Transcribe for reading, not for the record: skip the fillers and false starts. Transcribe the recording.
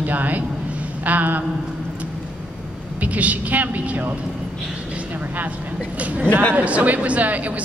Die, because she can be killed. She just never has been. So it was